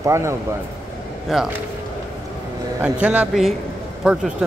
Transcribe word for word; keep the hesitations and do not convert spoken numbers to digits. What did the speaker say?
Panel van. Yeah. And can that be purchased in